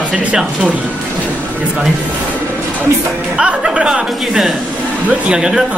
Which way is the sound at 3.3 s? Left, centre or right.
Centre.